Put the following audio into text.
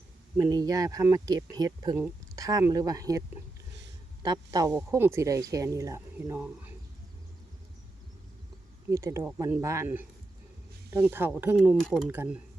มื้อนี้ยายพามาเก็บเห็ดเผิ้งทามหรือว่าเห็ดตับเต่า คงสิได้แค่นี้ล่ะพี่น้อง มีแต่ดอกบานๆ เทิงเฒ่าเทิงหนุ่มปนกัน